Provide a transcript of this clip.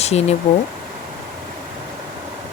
নেব।